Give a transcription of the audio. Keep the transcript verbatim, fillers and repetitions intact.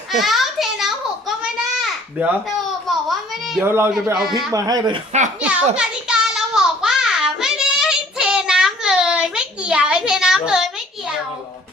อ้าวเทน้ำหกก็ไม่ได้ เดี๋ยว เธอบอกว่าไม่ได้ เดี๋ยวเราจะไปเอาพริกมาให้เลยครับ เดี๋ยวกติกาเราบอกว่าไม่ได้ให้เทน้ำเลย ไม่เกี่ยวไอ้เทน้ำเลยไม่เกี่ยว